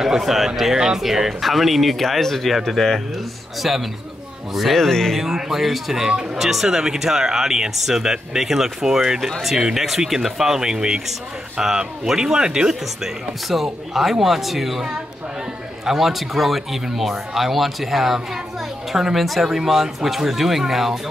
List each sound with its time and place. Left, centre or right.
0.0 s speech: centre
3.6 s speech: centre
4.7 s speech: centre
5.1 s speech: centre
13.5 s speech: centre